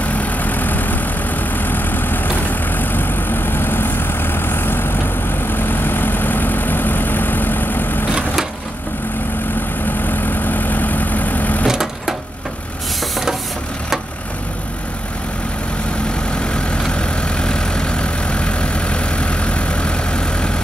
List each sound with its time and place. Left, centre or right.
0.0 s vehicle: left
10.0 s vehicle: left
11.6 s vehicle: centre
16.3 s vehicle: left